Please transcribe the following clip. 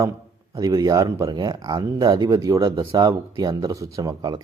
அதிபதி யாருன்னு பாருங்கள். அந்த அதிபதியோட தசாபுக்தி அந்தர சுட்சம காலத்தில்.